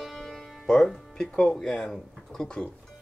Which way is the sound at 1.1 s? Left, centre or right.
Centre.